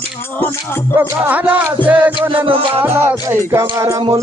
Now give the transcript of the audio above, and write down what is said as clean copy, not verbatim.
నాతో కానా సేగునను బాల సైకవరములు.